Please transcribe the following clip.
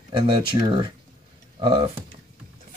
And that's your